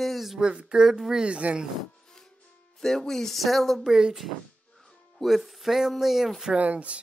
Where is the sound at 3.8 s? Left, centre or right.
Centre.